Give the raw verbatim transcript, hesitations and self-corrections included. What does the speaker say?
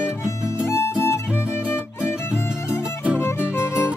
(no speech)